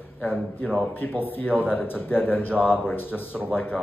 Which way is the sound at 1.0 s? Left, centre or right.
Left.